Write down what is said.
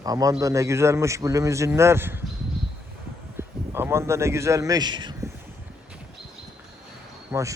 Aman da ne güzelmiş bu limuzinler. Aman da ne güzelmiş. Maşallah.